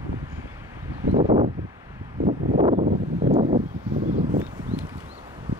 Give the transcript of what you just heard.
(no speech)